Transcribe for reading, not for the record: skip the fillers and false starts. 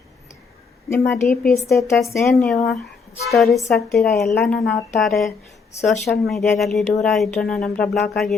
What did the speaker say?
ನಿಮ್ಮ DP status ಏನು ನೀವು ಸ್ಟೋರೀಸ್ ಹಾಕ್ತೀರಾ, ಎಲ್ಲನೂ ನೋಡ್ತಾರೆ. ಸೋಷಲ್ ಮೀಡ್ಯಾದಲ್ಲಿ ದೂರ ಇದ್ರೂ ನಂಬರ್ ಬ್ಲಾಕ್ ಆಗಿ.